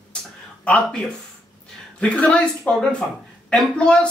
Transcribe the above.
RPF, Recognized Provident Fund. Employer